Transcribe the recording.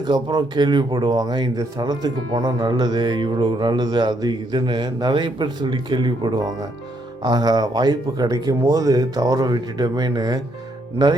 அதுக்கப்புறம் கேள்விப்படுவாங்க, இந்த ஸ்தலத்துக்கு போனால் நல்லது, இவ்வளோ நல்லது, அது இதுன்னு நிறைய பேர் சொல்லி கேள்விப்படுவாங்க. ஆக வாய்ப்பு கிடைக்கும் போது தவற விட்டுட்டோமேன்னு நிறைய.